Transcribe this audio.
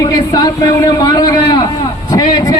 के साथ में उन्हें मारा गया। 6-6।